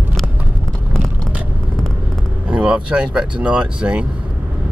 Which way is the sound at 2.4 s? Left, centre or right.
Centre.